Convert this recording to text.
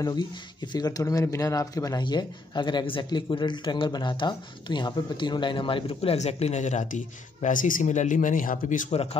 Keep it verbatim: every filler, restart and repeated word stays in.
होगी। ये फिगर थोड़ी मैंने बिना नाप के बनाई है, अगर exactly equilateral triangle बनाता तो यहाँ पे तीनों लाइन हमारी बिल्कुल एग्जैक्टली नजर आती। वैसे ही सिमिलरली मैंने यहाँ पे भी इसको रखा।